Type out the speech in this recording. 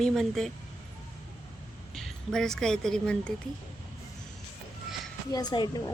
मी म्हणते, बरंच काहीतरी म्हणते ती. या साईडने.